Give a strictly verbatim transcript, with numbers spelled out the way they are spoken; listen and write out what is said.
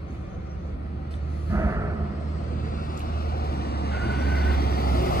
(no speech)